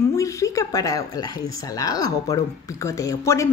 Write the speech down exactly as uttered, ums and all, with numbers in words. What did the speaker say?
Muy rica para las ensaladas o para un picoteo. Pones